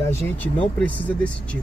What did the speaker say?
A gente não precisa desse tipo.